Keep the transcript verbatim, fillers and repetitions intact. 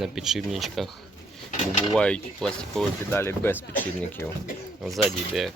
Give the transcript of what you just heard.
На підшипничках, бо бувають пластикові педалі без підшипників. Ззаді йде.